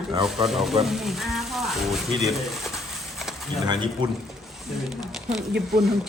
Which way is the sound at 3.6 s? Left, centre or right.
Centre.